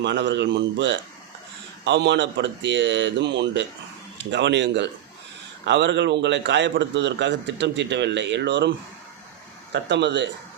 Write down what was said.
மாணவர்கள் முன்பு அவமானப்படுத்தியதும் உண்டு. கவனியுங்கள், அவர்கள் உங்களை காயப்படுத்துவதற்காக திட்டம் தீட்டவில்லை. எல்லோரும் தத்தமது.